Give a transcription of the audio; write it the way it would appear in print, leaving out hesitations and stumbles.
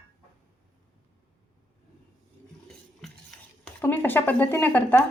तुम्ही कशा पद्धतीने करता?